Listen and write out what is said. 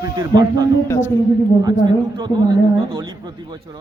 ব্যাটসম্যানদের তুমি যদি বলতে পারো খুব ভালো হয়। দলই প্রতি বছর।